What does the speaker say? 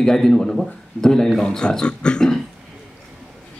गाइदिनु भन्नुभयो, दुई लाइन गाउँछु आज।